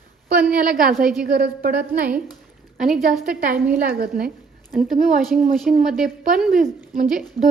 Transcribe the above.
पण याला घासायची गरज पडत नाही आणि जास्त टाईमही लागत नाही आणि तुम्ही वॉशिंग मशीनमध्ये पण म्हणजे.